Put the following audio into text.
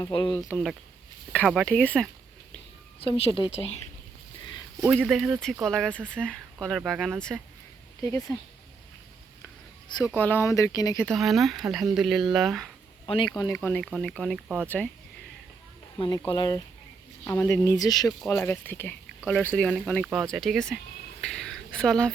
ফল তোমরা খাবা, ঠিক আছে? সো আমি সেটাই চাই। ওই যে দেখা যাচ্ছে কলা গাছ আছে, কলার বাগান আছে, ঠিক আছে? সো কলাও আমাদের কিনে খেতে হয় না, আলহামদুলিল্লাহ। অনেক অনেক অনেক অনেক অনেক পাওয়া যায়, মানে কলার আমাদের নিজস্ব কলা গাছ থেকে কলার ছড়ি অনেক অনেক পাওয়া যায়, ঠিক আছে? সো আল্লাহ।